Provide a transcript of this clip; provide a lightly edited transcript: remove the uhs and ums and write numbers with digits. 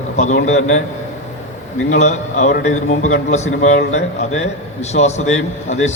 അപ്പം അതുകൊണ്ട് തന്നെ നിങ്ങൾ അവരുടെ ഇതിനു മുമ്പ് കണ്ടുള്ള സിനിമകളുടെ അതേ വിശ്വാസ്യതയും അതേ.